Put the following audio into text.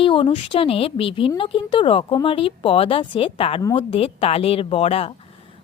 এই অনুষ্ঠানে বিভিন্ন কিন্তু রকমারি পদ আছে, তার মধ্যে তালের বড়া।